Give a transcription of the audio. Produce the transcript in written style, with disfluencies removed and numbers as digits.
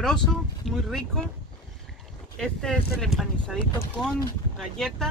Muy rico. Este es el empanizadito con galleta.